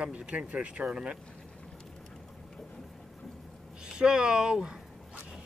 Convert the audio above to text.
Comes the Kingfish tournament. So,